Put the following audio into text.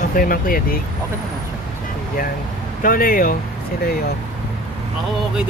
Okay man, Kuya Dick. Okay naman siya. Yan. Ikaw, Leo. Si Leo. Ako okay.